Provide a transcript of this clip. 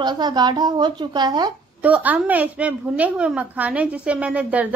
थोड़ा सा गाढ़ा हो चुका है। तो अब मैं इसमें भुने हुए मखाने, जिसे मैंने दरदरा